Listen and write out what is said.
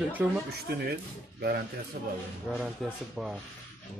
Úshewi me? 3-ten 0, garantiyası bar. Garantiyası bar.